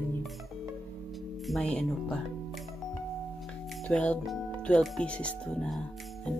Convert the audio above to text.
May ano pa. 12 pieces to na ano.